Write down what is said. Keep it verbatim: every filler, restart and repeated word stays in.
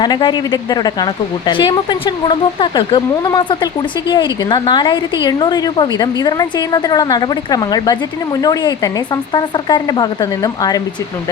ധനകാര്യ വിദഗ്ധരുടെ കണക്കുകൂട്ടൽ. ക്ഷേമ പെൻഷൻ ഗുണഭോക്താക്കൾക്ക് മൂന്ന് മാസത്തിൽ കുടിശ്ശികയായിരിക്കുന്ന നാലായിരത്തി എണ്ണൂറ് രൂപ വീതം വിതരണം ചെയ്യുന്നതിനുള്ള നടപടിക്രമങ്ങൾ ബജറ്റിന് മുന്നോടിയായി തന്നെ സംസ്ഥാന സർക്കാരിന്റെ ഭാഗത്തു നിന്നും ആരംഭിച്ചിട്ടുണ്ട്.